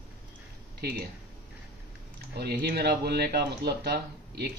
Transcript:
ठीक है। और यही मेरा बोलने का मतलब था। एक।